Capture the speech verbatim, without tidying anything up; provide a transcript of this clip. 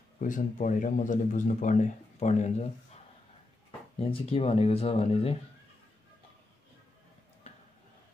Question पढेर मजाले बुझ्नु पर्ने पर्ने हुन्छ। यहाँ चाहिँ के भनेको छ भने चाहिँ।